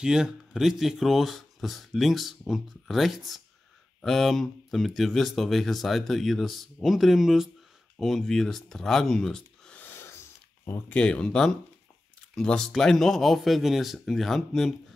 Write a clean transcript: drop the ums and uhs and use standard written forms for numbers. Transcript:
Hier richtig groß, das links und rechts, damit ihr wisst, auf welcher Seite ihr das umdrehen müsst und wie ihr das tragen müsst. Okay, und dann, was gleich noch auffällt, wenn ihr es in die Hand nehmt,